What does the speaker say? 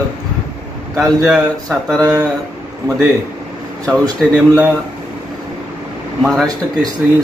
काल ज्या सातारामध्ये शाहू स्टेडियमला महाराष्ट्र केसरी.